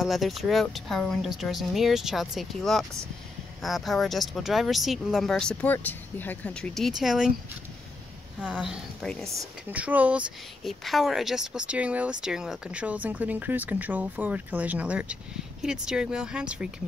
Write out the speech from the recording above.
Leather throughout, power windows, doors and mirrors, child safety locks, power adjustable driver's seat, lumbar support, the High Country detailing, brightness controls, a power adjustable steering wheel with steering wheel controls including cruise control, forward collision alert, heated steering wheel, hands-free.